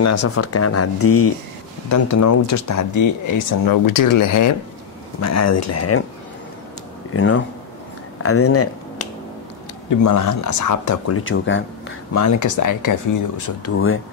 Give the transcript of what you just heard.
Safarkan haddii danta noogu jirta, haddii aysan noogu jiri lahayn, ma aadi lahayn. Adina dhib ma lahan, asxaabtaa kula joogaan, maalin kasta ay kaafiyada usoo duubeen.